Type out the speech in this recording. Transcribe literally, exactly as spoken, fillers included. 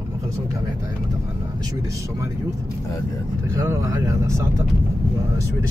Marka lasoo gaabay tahay mataqaanaa Swedish Somali Youth. Aad iyo aad. Ta kalena waxaa la yihahdaa SATA, waa Swedish.